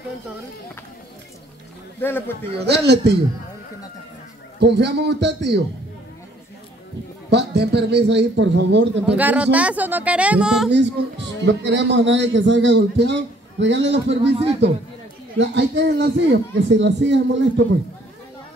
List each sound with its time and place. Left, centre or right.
2.0 s a man's voice: centre
2.6 s a man's voice: right
4.6 s a man's voice: right
7.2 s a man's voice: right
9.0 s speech: centre
11.4 s a man's voice: right